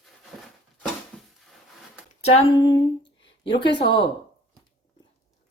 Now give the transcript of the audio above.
짠! 이렇게 해서.